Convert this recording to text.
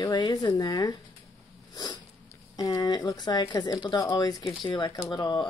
Away is in there. And it looks like, because Impldoll always gives you like a little